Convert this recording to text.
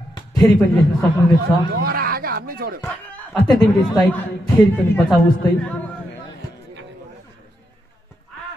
फेरि पनि देख्न सक्नुहुनेछ। अत्यन्तै मिठो स्ट्राइक, फेरि पनि बचाउ उस्तै।